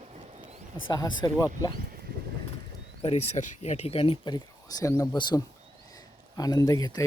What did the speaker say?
असा हा सर्व आपला परिसर. या ठिकाणी परिक्रमावासियांना बसून आनंद घेता.